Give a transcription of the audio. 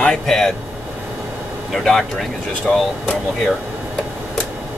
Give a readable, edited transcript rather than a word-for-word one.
iPad, no doctoring, it's just all normal here.